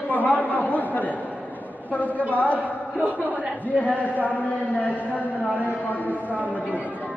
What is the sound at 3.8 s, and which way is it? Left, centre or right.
A man's voice, left.